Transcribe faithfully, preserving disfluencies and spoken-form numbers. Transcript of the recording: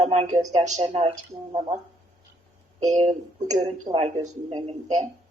Zaman gözyaşlarına hakim olamaz. E, bu görüntü var gözümün önünde.